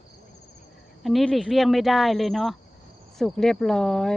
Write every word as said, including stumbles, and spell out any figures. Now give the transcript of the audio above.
อันนี้หลีกเลี่ยงไม่ได้เลยเนาะ สุกเรียบร้อย